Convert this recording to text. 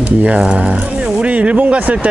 이야. 우리 일본 갔을 때.